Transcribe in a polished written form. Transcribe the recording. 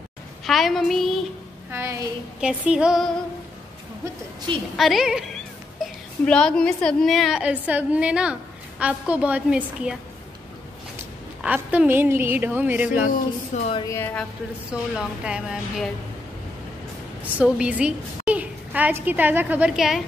Hi mummy. हाय, कैसी हो? बहुत अच्छी है। अरे ब्लॉग में सबने ना आपको बहुत मिस किया। आप तो मेन लीड हो मेरे ब्लॉग की। Sorry, after so long time I am here. So busy. आज की ताज़ा खबर क्या है?